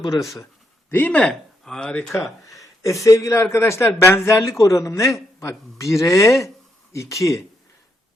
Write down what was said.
Burası. Değil mi? Harika. Sevgili arkadaşlar, benzerlik oranım ne? Bak 1'e 2.